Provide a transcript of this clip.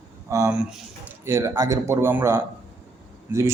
এর আগের পর্বে আমরা যে